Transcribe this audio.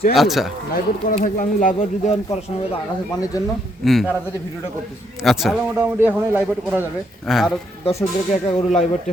আচ্ছা। লাইভ করা থাকলে আমি লাইভ যদি করার সময় আকাশের পানির জন্য তাড়াতাড়ি ভিডিওটা করতেছি। আচ্ছা। তাহলে মোটামুটি এখন লাইভ করা যাবে। আর দর্শকদেরকে একটা গরু লাইভ।